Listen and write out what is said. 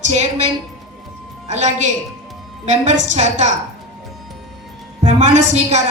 Chairman అలాగే members చేత ప్రమాణ స్వీకారం.